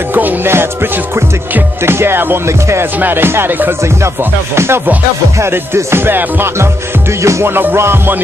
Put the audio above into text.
Gonads, bitches quick to kick the gab on the charismatic addict, 'cause they never, ever, ever, ever had it this bad, partner. Do you wanna rhyme money?